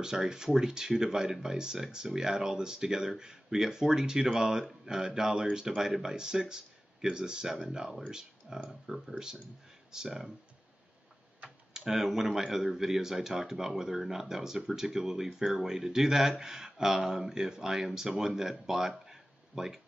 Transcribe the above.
Sorry, 42 divided by 6. So we add all this together. We get $42 divided by 6 gives us $7 per person. So one of my other videos, I talked about whether or not that was a particularly fair way to do that. If I am someone that bought like